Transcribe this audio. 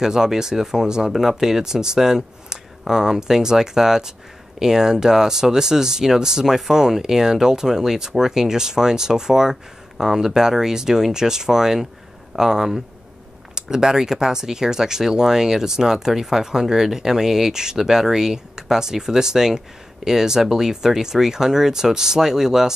Because obviously the phone has not been updated since then, things like that. And so this is, you know, this is my phone, and ultimately it's working just fine so far. The battery is doing just fine. The battery capacity here is actually lying. It is not 3500 mAh. The battery capacity for this thing is, I believe, 3300, so it's slightly less.